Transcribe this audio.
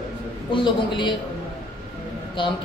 उन लोगों के लिए काम।